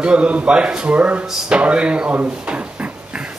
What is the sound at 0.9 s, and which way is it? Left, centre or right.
Speech, right.